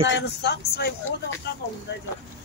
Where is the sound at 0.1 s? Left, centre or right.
Left.